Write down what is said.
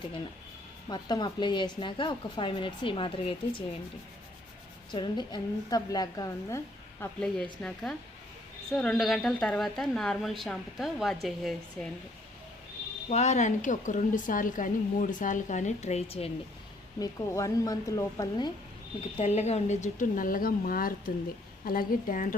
మొత్తం అప్లై చేసినాక ఒక 5 మినిట్స్ ఈ మాదిరిగా అయితే చేయండి. చూడండి ఎంత బ్లాక్గా ఉందో అప్లై చేసినాక. సో 2 గంటల తర్వాత నార్మల్ షాంపూతో వాష్ చేసేసేయండి. వారానికి ఒక 2 సార్లు కానీ 3 సార్లు కానీ ట్రై చేయండి. మీకు 1 మంత్ లోపలనే మీకు తెల్లగా ఉండే జుట్టు నల్లగా మారుతుంది. అలాగే డాండ్రఫ్.